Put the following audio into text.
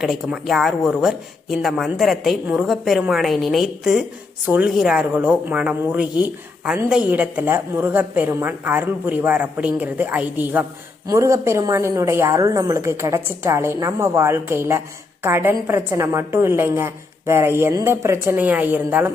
கிடைக்குமா? யார் ஒருவர் இந்த மந்திரத்தை முருகப்பெருமானை நினைத்து சொல்கிறார்களோ மனமுருகி அந்த இடத்துல முருகப்பெருமான் அருள் புரிவார் அப்படிங்கிறது ஐதீகம். முருகப்பெருமானினுடைய அருள் நம்மளுக்கு கிடைச்சிட்டாலே நம்ம வாழ்க்கையில கடன் பிரச்சனை மட்டும் இல்லைங்க, வேற எந்த பிரச்சனையா இருந்தாலும்.